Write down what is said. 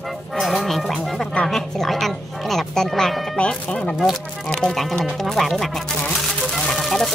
Đây là đơn hàng của bạn Nguyễn Văn Toàn ha. Xin lỗi anh, cái này là tên của ba của các bé, cái này mình mua. Đầu tiên tặng cho mình một cái món quà bí mật này. Đó, đặt một cái bút.